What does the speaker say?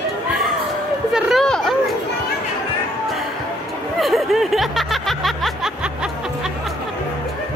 Seru.